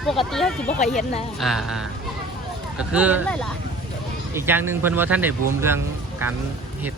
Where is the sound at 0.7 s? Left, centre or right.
Left.